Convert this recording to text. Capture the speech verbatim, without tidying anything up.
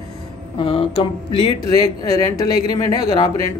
Complete rental agreement है। अगर आप रेंट।